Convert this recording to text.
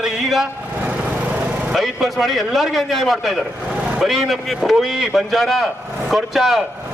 ಈಗ 5% ಮಾಡಿ ಎಲ್ಲರಿಗೂ ಅನ್ಯಾಯ ಮಾಡ್ತಾ ಇದ್ದಾರೆ. ಬರೀ ನಮ್ಗೆ ಭೋವಿ, ಬಂಜಾರ, ಕೊರ್ಚ.